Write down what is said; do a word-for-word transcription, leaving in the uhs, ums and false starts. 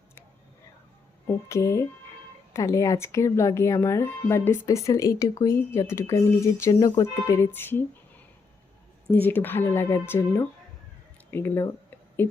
ওকে, তাহলে আজকের ব্লগে আমার বার্থডে স্পেশাল এইটুকুই, যতটুকু আমি নিজের জন্য করতে পেরেছি, নিজেকে ভালো লাগার জন্য এগুলো। এই।